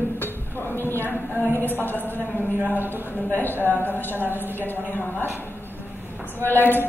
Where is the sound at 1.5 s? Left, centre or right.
Right.